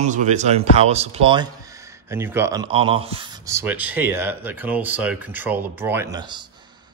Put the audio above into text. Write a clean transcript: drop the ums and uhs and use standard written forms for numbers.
Comes with its own power supply, and you've got an on-off switch here that can also control the brightness.